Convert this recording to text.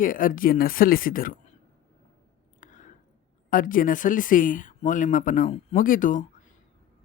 ಅರ್ಜಿಯನ್ನು ಸಲ್ಲಿಸಿದರು. ಅರ್ಜಿಯನ್ನು ಸಲ್ಲಿಸಿ ಮೌಲ್ಯಮಾಪನ ಮುಗಿದು.